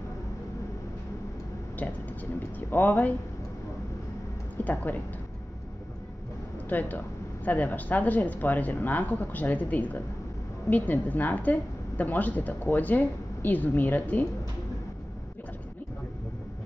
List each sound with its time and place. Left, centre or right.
2.7 s speech: left
4.6 s speech: left
6.7 s speech: left